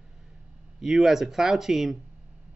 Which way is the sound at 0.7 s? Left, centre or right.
Centre.